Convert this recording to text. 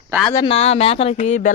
రాజన్న మేకలకి.